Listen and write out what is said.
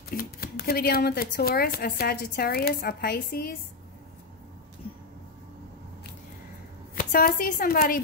Could be dealing with a Taurus, a Sagittarius, a Pisces. So I see somebody